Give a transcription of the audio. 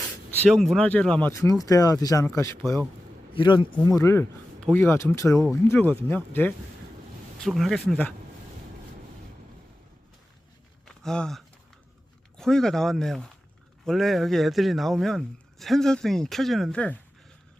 지역 문화재로 아마 등록돼야 되지 않을까 싶어요. 이런 우물을 보기가 좀처럼 힘들거든요. 이제 출근하겠습니다. 아, 콩이가 나왔네요. 원래 여기 애들이 나오면 센서등이 켜지는데.